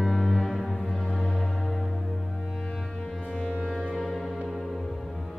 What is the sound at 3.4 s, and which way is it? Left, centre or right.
Music, centre.